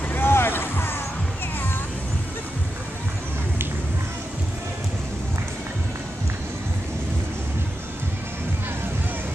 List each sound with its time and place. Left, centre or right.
0.1 s boat: left